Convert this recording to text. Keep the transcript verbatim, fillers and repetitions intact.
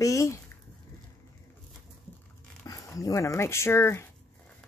Be. You wanna make sure